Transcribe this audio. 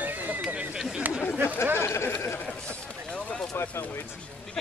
Couple 5-pound weights.